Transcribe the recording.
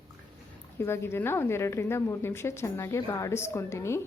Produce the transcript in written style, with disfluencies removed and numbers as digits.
ಇವಾಗ ಇದನ್ನು ಒಂದು 2ರಿಂದ 3 ನಿಮಿಷ ಚೆನ್ನಾಗಿ ಬಾಡಿಸ್ಕೊತೀನಿ.